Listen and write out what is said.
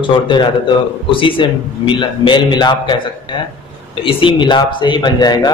छोड़ते रहते, तो उसी से मेल मिलाप कह सकते हैं। तो इसी मिलाप से ही बन जाएगा।